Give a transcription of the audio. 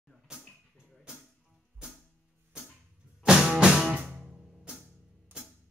No. Okay, ready?